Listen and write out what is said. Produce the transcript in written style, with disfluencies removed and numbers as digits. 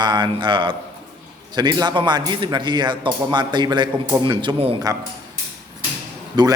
ณ ชนิดละประมาณ 20 นาทีครับตกประมาณตีไปเลยกลมๆ 1 ชั่วโมงครับ ดูแล